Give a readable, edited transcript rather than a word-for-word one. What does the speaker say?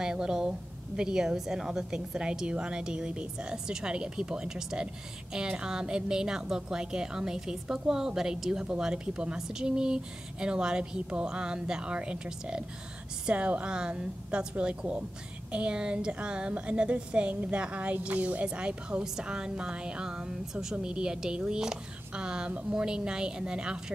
My little videos and all the things that I do on a daily basis to try to get people interested. And it may not look like it on my Facebook wall, but I do have a lot of people messaging me and a lot of people that are interested. So that's really cool. And another thing that I do is I post on my social media daily, morning, night, and then after.